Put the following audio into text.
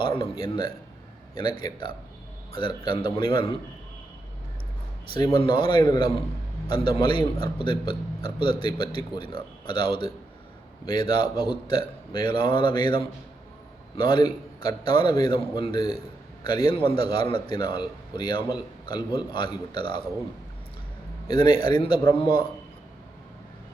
காரணம் என்ன என கேட்டார். அதற்கு அந்த முனிவன் ஸ்ரீமன் நாராயணனிடம் அந்த மலையின் அற்புதத்தை பற்றி கூறினான். அதாவது வேதா வகுத்த மேலான வேதம் நாளில் கட்டான வேதம் ஒன்று கலியன் வந்த காரணத்தினால் புரியாமல் கல்பொல் ஆகிவிட்டதாகவும், இதனை அறிந்த பிரம்மா.